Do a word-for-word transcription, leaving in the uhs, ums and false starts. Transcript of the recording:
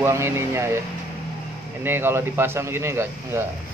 Buang ininya ya. Ini kalau dipasang gini nggak nggak.